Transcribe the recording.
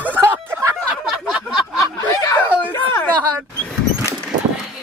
No, it's not.